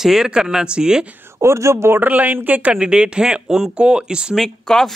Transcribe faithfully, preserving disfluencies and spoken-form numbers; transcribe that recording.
Share करना चाहिए। और जो बॉर्डर लाइन के कैंडिडेट हैं उनको इसमें काफ़ी।